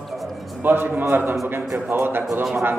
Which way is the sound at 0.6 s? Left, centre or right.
Right.